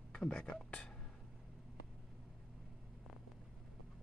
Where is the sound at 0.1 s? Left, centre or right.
Left.